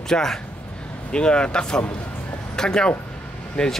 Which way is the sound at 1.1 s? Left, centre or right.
Left.